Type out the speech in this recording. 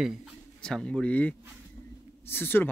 작물이 스스로.